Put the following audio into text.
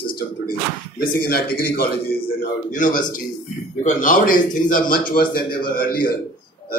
System today, missing in our degree colleges and our universities, because nowadays things are much worse than they were earlier.